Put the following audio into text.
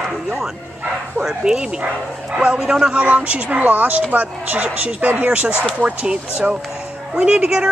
You yawn. Poor baby. Well, we don't know how long she's been lost, but she's been here since the 14th, so we need to get her.